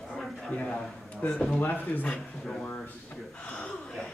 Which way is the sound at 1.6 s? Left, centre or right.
Left.